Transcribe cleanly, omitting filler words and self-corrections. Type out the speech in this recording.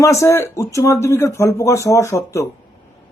মাসে উচ্চ মাধ্যমিকের ফল প্রকাশ হওয়া সত্ত্বেও।